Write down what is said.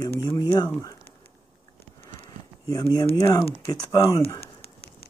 Yum, yum, yum. Yum, yum, yum. Get the bone.